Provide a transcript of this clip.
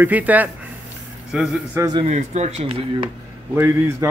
Repeat that? It says in the instructions that you lay these down.